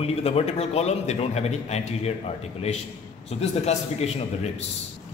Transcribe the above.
Only with the vertebral column, they don't have any anterior articulation. So this is the classification of the ribs.